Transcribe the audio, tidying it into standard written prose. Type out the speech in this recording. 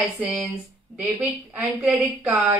License, debit and credit card.